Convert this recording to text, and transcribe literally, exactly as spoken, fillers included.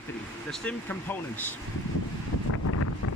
The STEM components.